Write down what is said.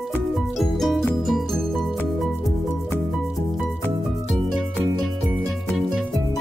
(no speech)